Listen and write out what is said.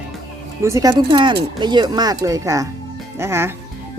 ดูสิคะทุกท่านได้เยอะมากเลยค่ะนะคะ